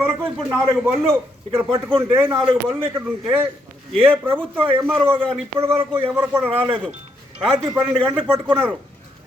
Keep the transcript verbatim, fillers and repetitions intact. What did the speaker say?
వరకు ఇప్పుడు నాలుగు బళ్ళు ఇక్కడ పట్టుకుంటే, నాలుగు బళ్ళు ఇక్కడ ఉంటే ఏ ప్రభుత్వ ఎంఆర్ఓ కానీ ఇప్పటి వరకు ఎవరు కూడా రాలేదు. రాత్రి పన్నెండు గంటలకు పట్టుకున్నారు.